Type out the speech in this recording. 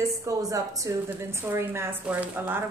This goes up to the Venturi mask, or a lot of